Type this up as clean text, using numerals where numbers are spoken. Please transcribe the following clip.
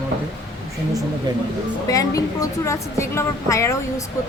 মধ্যে সুন্দর সুন্দর ব্র্যান্ডিং আছে। ব্যান্ডিং প্রচুর আছে, যেগুলো আবার ভাইয়ারাও ইউজ করতে।